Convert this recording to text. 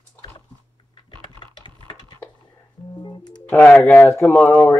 Alright guys, come on over.